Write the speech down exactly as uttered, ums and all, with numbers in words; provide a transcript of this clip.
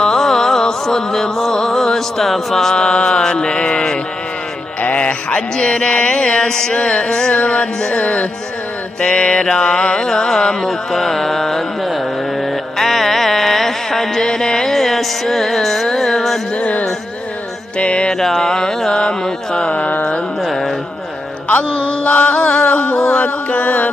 खुद मुस्तफ़ा ने। ऐ हजरे अस्वद तेरा मुकद्दर, ऐ हजरे अस्वद तेरा मुकद्दर। अल्लाहु अकबर।